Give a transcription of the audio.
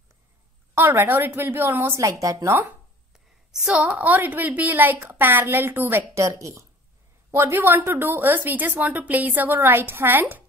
Alright, or it will be almost like that, no? So, or it will be like parallel to vector A. What we want to do is we just want to place our right hand.